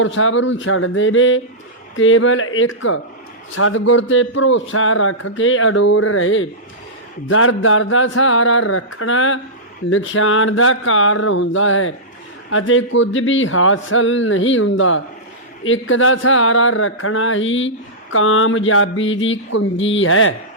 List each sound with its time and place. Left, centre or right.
0.0 s speech: left